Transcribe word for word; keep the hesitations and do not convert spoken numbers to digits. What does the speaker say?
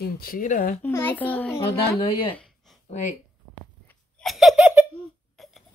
Cheetah. Oh my god. Hold on, not yet. Wait.